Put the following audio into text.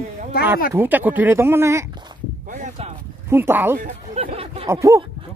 Aduh, cek gedene temen nek. Buntal. Aduh.